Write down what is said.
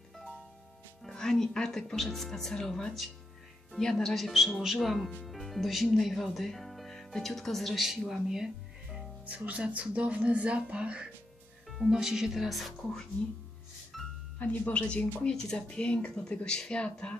Kochani, Artek poszedł spacerować. Ja na razie przełożyłam do zimnej wody. Leciutko zrosiłam je. Cóż za cudowny zapach unosi się teraz w kuchni. Panie Boże, dziękuję Ci za piękno tego świata.